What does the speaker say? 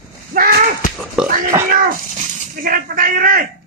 No! Tangin ninyo! Kasi nagpatay rin!